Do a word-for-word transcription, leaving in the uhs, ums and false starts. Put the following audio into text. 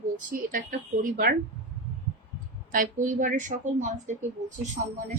বলছি, এটা একটা পরিবার, তাই পরিবারের সকল মানুষদেরকে বলছি সম্মানের।